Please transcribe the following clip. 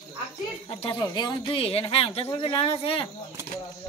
अद्धा थोड़ी, हून दुई दिन है, अद्धा थोड़ी लाना से।